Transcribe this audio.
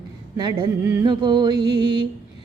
നടന്നുപോയി.